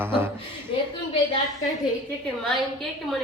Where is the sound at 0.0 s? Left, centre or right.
Centre.